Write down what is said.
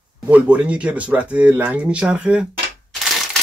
Ball bearing ی که به صورت لنگ می‌چرخه.